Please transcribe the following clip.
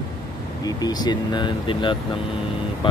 Titiisin na natin lahat ng.